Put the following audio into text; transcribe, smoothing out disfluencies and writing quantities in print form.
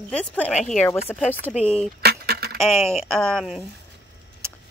This plant right here was supposed to be a